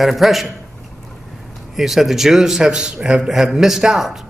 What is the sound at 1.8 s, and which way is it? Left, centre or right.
A man's voice, centre.